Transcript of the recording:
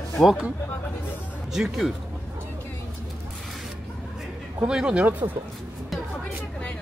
ワーク？ 19ですか？ 19インチ。この色狙ってたんですか？かぶりたくない。